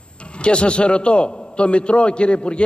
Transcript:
Και σας ερωτώ, το Μητρώο, κύριε Υπουργέ,